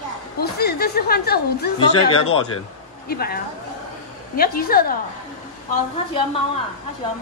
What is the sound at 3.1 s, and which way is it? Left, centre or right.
Speech, left.